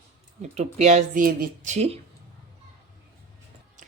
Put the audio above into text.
একটু পেঁয়াজ দিয়ে দিচ্ছি।